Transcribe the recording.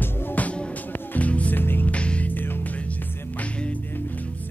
Hallucinate. Ill visions in my head.